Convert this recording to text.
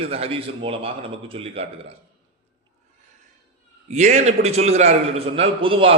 இந்த ஹதீஸின் மூலமாக நமக்கு சொல்லி காட்டுகிறார். ஏன் இப்படி சொல்லுகிறார்கள் என்று சொன்னால், பொதுவாக